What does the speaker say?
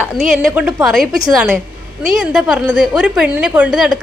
നീ എന്നെ കൊണ്ട് പറയിപ്പിച്ചതാണ്. നീ എന്താ പറഞ്ഞത്? ഒരു പെണ്ണിനെ കൊണ്ട് നടക്കാൻ.